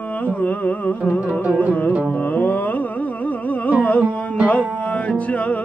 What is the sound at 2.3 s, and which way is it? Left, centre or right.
Carnatic music, left.